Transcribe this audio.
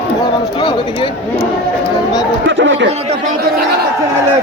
সবাইকে।